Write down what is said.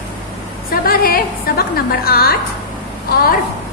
सबक है सबक नंबर 8 और।